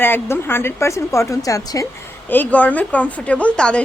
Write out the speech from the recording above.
একদম 100% কটন চাচ্ছেন, এই গরমে কমফোর্টেবল, তাদের।